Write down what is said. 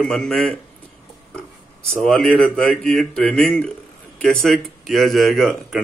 मन में सवाल ये रहता है कि ये ट्रेनिंग कैसे किया जाएगा।